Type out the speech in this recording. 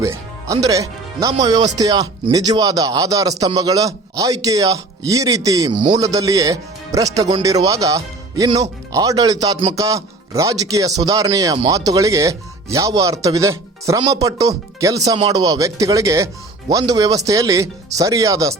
ಅಂದರೆ ನಮ್ಮ ವ್ಯವಸ್ಥೆಯ ನಿಜವಾದ ಆಧಾರ ಸ್ತಂಭಗಳ ಆಯ್ಕೆಯ ಈ ರೀತಿ ಮೂಲದಲ್ಲಿಯೇ ಭ್ರಷ್ಟಗೊಂಡಿರುವಾಗ ಇನ್ನು ಆಡಳಿತಾತ್ಮಕ ರಾಜಕೀಯ ಸುಧಾರಣೆಯ ಮಾತುಗಳಿಗೆ ಯಾವ ಅರ್ಥವಿದೆ? ಶ್ರಮಪಟ್ಟು ಕೆಲಸ ಮಾಡುವ ವ್ಯಕ್ತಿಗಳಿಗೆ ಒಂದು ವ್ಯವಸ್ಥೆಯಲ್ಲಿ ಸರಿಯಾದ.